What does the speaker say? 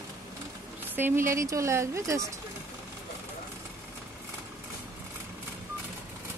সিমিলারই চলে আসবে জাস্ট।